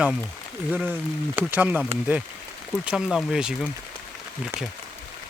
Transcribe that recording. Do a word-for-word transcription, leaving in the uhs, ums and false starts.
나무, 이거는 굴참나무인데 굴참나무에 지금 이렇게.